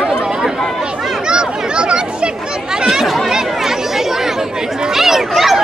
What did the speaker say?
No.